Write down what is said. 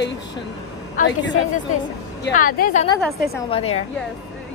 Station. Like you have Okay, change the station. Yeah. Ah, there's another station over there. Yes.